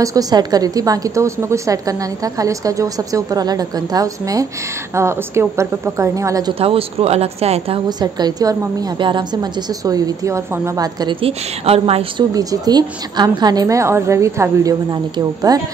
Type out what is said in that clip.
उसको सेट कर रही थी। बाकी तो उसमें कुछ सेट करना नहीं था, खाली उसका जो सबसे ऊपर वाला ढक्कन था उसमें उसके ऊपर पर पकड़ने वाला जो था वो स्क्रू अलग से आया था, वो सेट करी थी। और मम्मी यहाँ पे आराम से मज़े से सोई हुई थी और फ़ोन में बात कर रही थी। और माइसू बिजी थी आम खाने में और रवि था वीडियो बनाने के ऊपर।